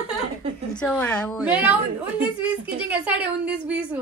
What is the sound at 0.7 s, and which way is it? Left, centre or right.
A woman's voice, centre.